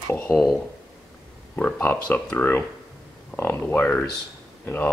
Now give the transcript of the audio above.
A hole where it pops up through the wires. And